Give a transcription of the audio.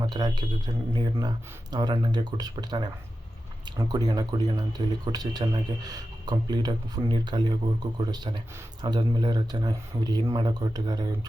ಮಾತ್ರೆ ಹಾಕಿದ್ದ ನೀರನ್ನ ಅವ್ರ ಅಣ್ಣಂಗೆ ಕುಡಿಸ್ಬಿಡ್ತಾನೆ. ಕುಡಿಯೋಣ ಕುಡಿಯೋಣ ಅಂತೇಳಿ ಕುಡಿಸಿ ಚೆನ್ನಾಗಿ ಕಂಪ್ಲೀಟಾಗಿ ಫುಲ್ ನೀರು ಖಾಲಿ ಆಗೋವರೆಗೂ ಕುಡಿಸ್ತಾನೆ. ಅದಾದಮೇಲೆ ರಚನಾ ಇವ್ರು ಏನು ಮಾಡೋಕೆ ಹೊರಟಿದ್ದಾರೆ.